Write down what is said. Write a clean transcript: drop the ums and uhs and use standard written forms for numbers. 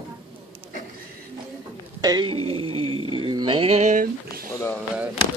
Hey, man. What up, man?